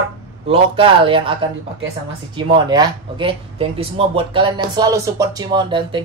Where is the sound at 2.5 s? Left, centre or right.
Centre.